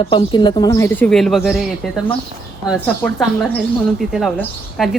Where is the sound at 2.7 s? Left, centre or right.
Centre.